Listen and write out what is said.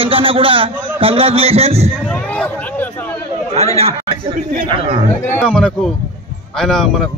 వెంకన్న కూడా కంగ్రాచులేషన్స్. మనకు ఆయన మనకు.